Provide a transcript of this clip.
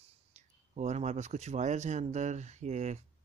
और हमारे पास कुछ वायर्स हैं अंदर, ये।